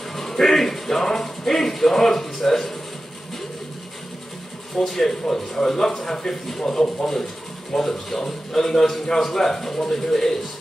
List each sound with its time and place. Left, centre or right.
0.1 s speech: centre
4.9 s a man's voice: centre
7.7 s speech: centre